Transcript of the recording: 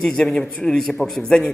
Żeby nie czuli się pokrzywdzeni.